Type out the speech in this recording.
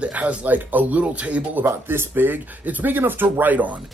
That has like a little table about this big. It's big enough to write on.